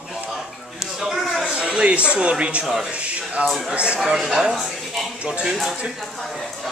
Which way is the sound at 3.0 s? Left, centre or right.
Right.